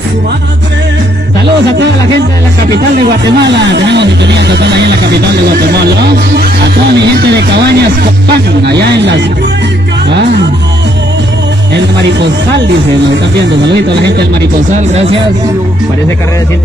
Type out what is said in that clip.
Saludos a toda la gente de la capital de Guatemala. Tenemos sintonía total ahí en la capital de Guatemala. A toda mi gente de Cabañas Copán, allá en las... El Mariposal, dice, nos están viendo. Saluditos a la gente del Mariposal, gracias. Parece carrera de.